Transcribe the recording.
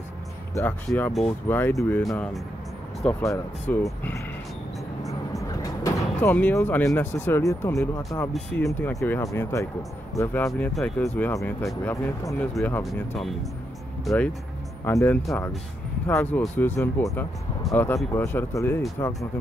They're actually about what I doing and stuff like that. So thumbnails, and then necessarily a thumbnail don't have to have the same thing like you have in your title. Wherever you have in your titles, we have in your title. We have in your thumbnails, we have in your thumbnails, right? And then tags. Tags also is important. A lot of people are trying to tell you, hey, tags not